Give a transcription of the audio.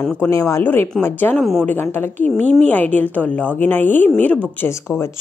అనుకునే వాళ్ళు రేపు మధ్యాహ్నం 3 గంటలకి మీ మీ ఐడీలతో లాగిన్ అయ్యి మీరు బుక్ చేసుకోవచ్చు.